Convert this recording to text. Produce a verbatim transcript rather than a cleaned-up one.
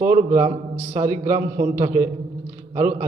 Four গ্ৰাম চাৰি গ্ৰাম সোণ থাকে আৰু।